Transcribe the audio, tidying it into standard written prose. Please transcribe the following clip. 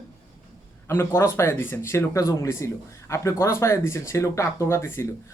আপনি করস পাইয়া দিছেন, সেই লোকটা জঙ্গলি ছিল। আপনি করস পাইয়া দিছেন, সেই লোকটা আত্মঘাতী ছিল।